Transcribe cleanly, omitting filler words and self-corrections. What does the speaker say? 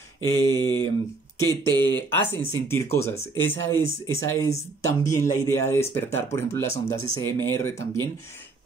Que te hacen sentir cosas. Esa es también la idea de despertar. Por ejemplo, las ondas SMR también.